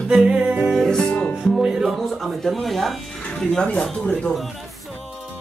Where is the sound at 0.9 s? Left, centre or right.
Centre.